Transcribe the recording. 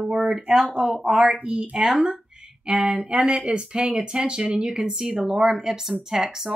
Word Lorem, and Emmett is paying attention, and you can see the lorem ipsum text. So